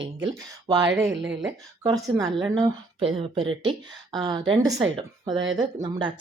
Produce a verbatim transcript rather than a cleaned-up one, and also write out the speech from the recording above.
എങ്കിൽ വാഴയിലയിൽ കുറച്ച് നല്ലെണ്ണ പുരട്ടി രണ്ട് സൈഡും, അതായത് നമ്മുടെ.